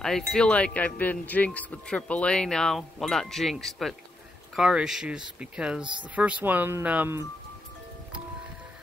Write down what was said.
I feel like I've been jinxed with AAA now. Well, not jinxed, but car issues, because the first one,